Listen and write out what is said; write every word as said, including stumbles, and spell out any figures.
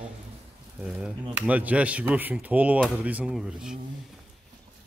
Мына жәшік, в общем, толып жатыр дейсің ғой, короче.